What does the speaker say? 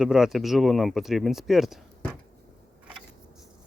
Забрати бджолу, нам потрібен спирт.